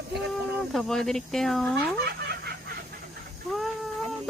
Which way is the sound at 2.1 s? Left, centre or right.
Right.